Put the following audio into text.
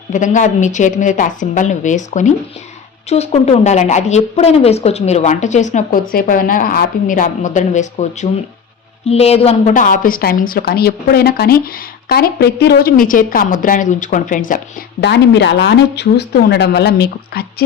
విధంగా మీ చేతి మీద అయితే ఆ సింబల్ని వేసుకొని చూసుకుంటూ ఉండాలండి. అది ఎప్పుడైనా వేసుకోవచ్చు. మీరు వంట చేసుకున్న కొద్దిసేపు అయినా ఆపి మీరు ఆ ముద్రను వేసుకోవచ్చు. లేదు అనుకుంటే ఆఫీస్ టైమింగ్స్లో కానీ ఎప్పుడైనా కానీ ప్రతిరోజు మీ చేతికి ఆ ముద్ర అనేది ఉంచుకోండి ఫ్రెండ్స్. దాన్ని మీరు అలానే చూస్తూ ఉండడం వల్ల మీకు ఖచ్చితంగా.